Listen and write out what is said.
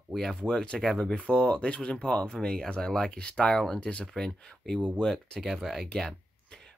We have worked together before. This was important for me as I like his style and discipline. We will work together again.